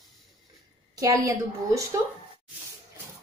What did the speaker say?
Que é a linha do busto.